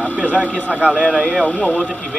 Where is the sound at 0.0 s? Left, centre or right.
Right.